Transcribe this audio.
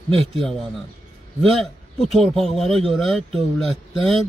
Mehdiyavanın. Və bu torpaqlara görə dövlətdən.